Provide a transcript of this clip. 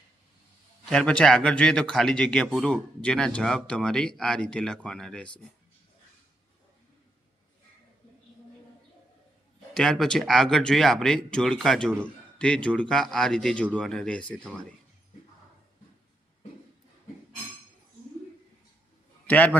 ત્યાર પછી આગળ જોઈએ તો ખાલી જગ્યા પૂરો, જેના જવાબ તમારે આ રીતે લખવાના રહેશે. ત્યાર પછી આગળ જોઈએ આપણે જોડકા જોડો, તે જોડકા આ રીતે જોડવાના રહેશે તમારે. ત્યાર.